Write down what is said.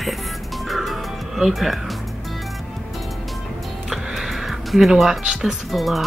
Okay. I'm gonna watch this vlog.